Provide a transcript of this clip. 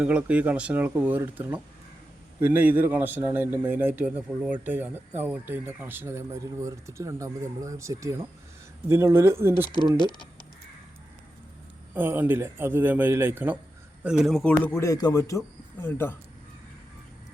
നിങ്ങളൊക്കെ ഈ കണക്ഷനുകളൊക്കെ വേറെടുത്തിടണം. പിന്നെ ഇതൊരു കണക്ഷനാണ്, എന്റെ മെയിനായിട്ട് വരുന്ന ഫുൾ വോൾട്ടേജാണ്. ആ വോൾട്ടേജിന്റെ കണക്ഷൻ അതേമാതിരി വേറെടുത്തിട്ട് രണ്ടാമത് നമ്മൾ സെറ്റ് ചെയ്യണം. ഇതിനുള്ളിൽ ഇതിന്റെ സ്ക്രൂ ഉണ്ട്, കണ്ടില്ലേ? അത് ഇതേമാതിരി അയക്കണം. അത് പിന്നെ നമുക്ക് ഉള്ളിൽ കൂടി അയക്കാൻ പറ്റും കേട്ടോ.